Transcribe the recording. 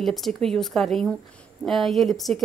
Lipstick भी use कर रही हूँ। ये लिपस्टिक।